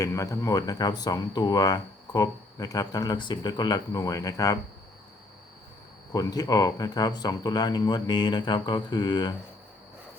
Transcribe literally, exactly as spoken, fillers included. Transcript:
มาทั้งหมดนะครับสองตัวครบนะครับทั้งหลักสิบและก็หลักหน่วยนะครับ ผลที่ออกนะครับสองตัวล่างในงวดนี้นะครับก็คือ